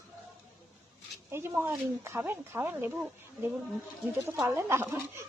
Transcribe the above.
এই যে মহারানী, খাবেন খাবেন লেবু? লেবু নিতে তো পারলেন না।